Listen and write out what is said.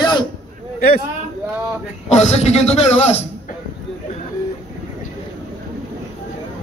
Ọ̀sẹ̀ kíkí tó bẹ̀rẹ̀ wá sí.